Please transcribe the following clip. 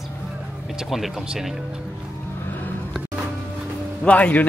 めっちゃ混んでるかもしれないけど。うわ、いる。